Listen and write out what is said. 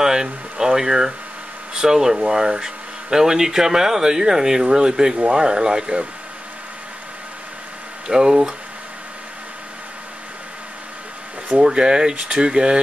All your solar wires. Now when you come out of there, you're going to need a really big wire, like a 4 gauge, 2 gauge.